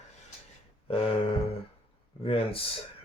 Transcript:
Więc.